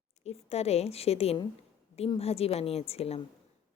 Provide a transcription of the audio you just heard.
ইফতারে সেদিন ডিম ভাজি বানিয়েছিলাম।